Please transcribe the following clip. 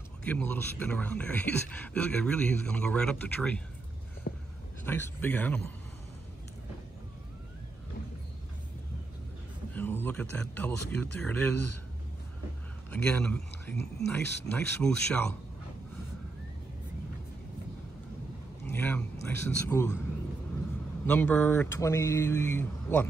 We'll give him a little spin around there. This guy really, he's going to go right up the tree. He's a nice big animal. And we'll look at that double scute. There it is. Again, a nice, nice smooth shell. Yeah, nice and smooth. Number 21.